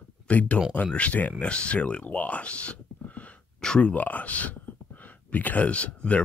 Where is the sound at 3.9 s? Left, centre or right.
Left.